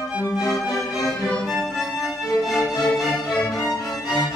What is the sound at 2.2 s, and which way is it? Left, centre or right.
Music, left.